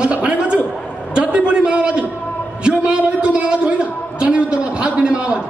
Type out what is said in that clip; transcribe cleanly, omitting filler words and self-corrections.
मैले त भनेको छु, जति पनि माओवादी, यो माओवादी त्यो माओवादी होइन, जनयुद्धमा भाग लिने माओवादी।